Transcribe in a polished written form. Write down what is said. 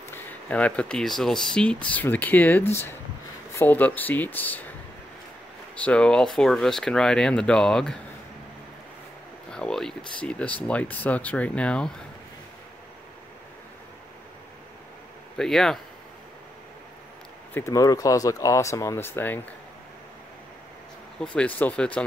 And I put these little seats for the kids, fold-up seats, so all four of us can ride and the dog. How well you can see this light sucks right now. But yeah, I think the MotoClaws look awesome on this thing. Hopefully it still fits on